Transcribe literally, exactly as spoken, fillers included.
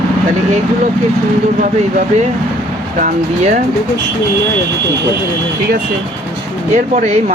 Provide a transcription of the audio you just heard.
তাহলে এগুলোকে সুন্দরভাবে এইভাবে টান দিয়ে ঠিক আছে। এরপরে এই।